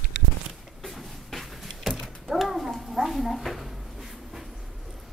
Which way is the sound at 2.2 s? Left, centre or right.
Centre.